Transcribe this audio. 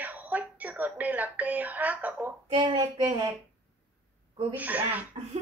Hoạch chứ cô, đây là kê hoác hả cô? 계획, 계획. Cô biết chữ A.